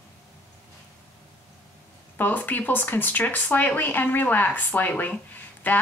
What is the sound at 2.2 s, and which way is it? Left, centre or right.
A woman's voice, left.